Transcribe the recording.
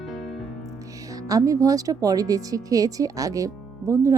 আমি ভয়েসটা পরে দিচ্ছি, খেয়েছি আগে। বন্ধুরা।